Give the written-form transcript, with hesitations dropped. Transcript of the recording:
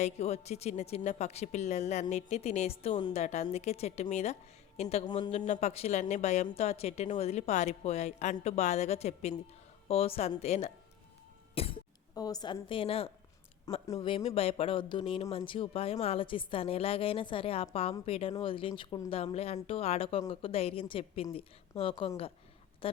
పైకి వచ్చి చిన్న చిన్న పక్షి పిల్లల్ని అన్నిటినీ తినేస్తూ ఉందట. అందుకే చెట్టు మీద ఇంతకు ముందున్న పక్షులన్నీ భయంతో ఆ చెట్టును వదిలి పారిపోయాయి అంటూ బాధగా చెప్పింది. ఓస్ అంతేనా? ఓస్ అంతేనా? నువ్వేమీ భయపడవద్దు. నేను మంచి ఉపాయం ఆలోచిస్తాను. ఎలాగైనా సరే ఆ పాము పీడను వదిలించుకుందాంలే అంటూ ఆడకొంగకు ధైర్యం చెప్పింది మగకొంగ.